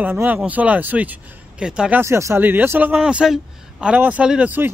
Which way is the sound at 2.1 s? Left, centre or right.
Right.